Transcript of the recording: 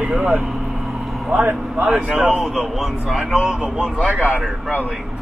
Good. A lot of stuff. I know the ones I got are probably.